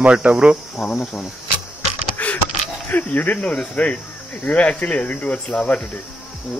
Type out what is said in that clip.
Marta, bro. You didn't know this, right? We were actually heading towards lava today.